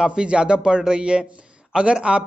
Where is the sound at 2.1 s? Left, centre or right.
Right.